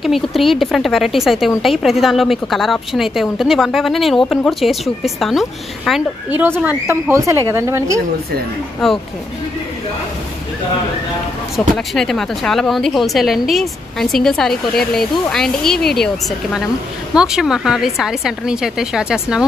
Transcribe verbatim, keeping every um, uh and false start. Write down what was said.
మీకు three different varieties అయితే ఉంటాయి. ప్రతి దానిలో మీకు కలర్ ఆప్షన్ అయితే ఉంటుంది. One by one నేను ఓపెన్ కూడా చేసి చూపిస్తాను. అండ్ ఈరోజు మొత్తం హోల్సేలే కదండి మనకి? హోల్సేల్ అండి. Okay, so collection అయితే మాత్రం చాలా బాగుంది. హోల్సేల్ అండి. And single sorry courier లేదు. అండ్ ఈ వీడియో వచ్చేసరికి మనం మోక్షం మహావీర్ శారీ సెంటర్ నుంచి అయితే షేర్ చేస్తున్నాము.